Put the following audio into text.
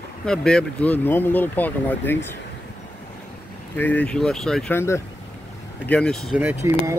Not bad, but normal little parking lot dings. Okay, there's your left side fender. Again, this is an XE model.